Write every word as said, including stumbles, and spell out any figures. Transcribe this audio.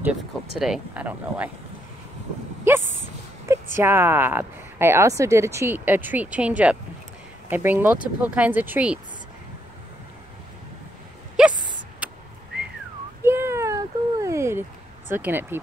Difficult today. I don't know why. Yes! Good job. I also did a, cheat, a treat change up. I bring multiple kinds of treats. Yes! Yeah, good. It's looking at people.